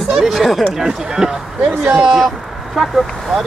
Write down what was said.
Here we are. Tractor.